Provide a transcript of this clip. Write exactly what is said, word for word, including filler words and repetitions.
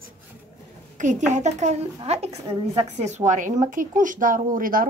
كيدي هذاك les accessoires، يعني ما كيكونش ضروري ضروري.